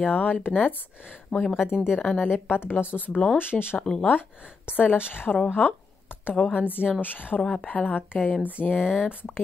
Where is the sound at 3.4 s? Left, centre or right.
Left.